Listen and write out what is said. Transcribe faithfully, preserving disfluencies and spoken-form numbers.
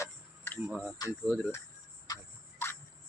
ನಮ್ಮ ಫ್ರೆಂಡ್ಸ್ ಹೋದರು.